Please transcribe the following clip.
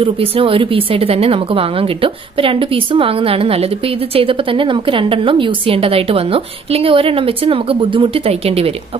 റുപ്പീസിന് ഒരു പീസായിട്ട് തന്നെ നമുക്ക് വാങ്ങാൻ കിട്ടും. അപ്പോൾ രണ്ട് പീസും വാങ്ങുന്നതാണ് നല്ലത്. ഇപ്പോൾ ഇത് ചെയ്തപ്പോൾ തന്നെ നമുക്ക് രണ്ടെണ്ണം യൂസ് ചെയ്യേണ്ടതായിട്ട് വന്നു. ഇല്ലെങ്കിൽ ഒരെണ്ണം വെച്ച് നമുക്ക് ബുദ്ധിമുട്ടി തയ്ക്കേണ്ടി വരും.